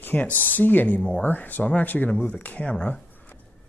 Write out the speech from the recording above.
Can't see anymore, so I'm actually going to move the camera.